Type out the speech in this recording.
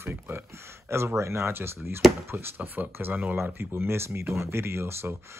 But as of right now, I just at least want to put stuff up because I know a lot of people miss me doing videos. So